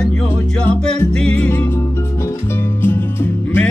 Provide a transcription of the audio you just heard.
Años ya perdí.